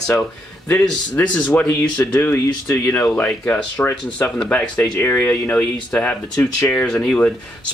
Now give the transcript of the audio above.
So this is what he used to do. He used to, you know, like stretch and stuff in the backstage area. You know, he used to have the two chairs and he would